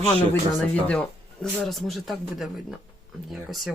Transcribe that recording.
Погано видно на красота. відео. Зараз, може, так буде видно. Якось я.